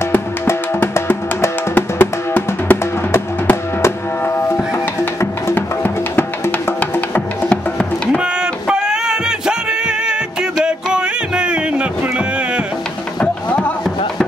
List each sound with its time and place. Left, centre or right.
0.1 s music: left
8.2 s music: centre
10.6 s a sound: centre
13.2 s music: centre